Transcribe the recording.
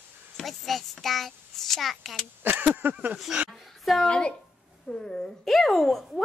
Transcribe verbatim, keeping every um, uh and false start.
What's this, Dad? Shotgun. So, ew.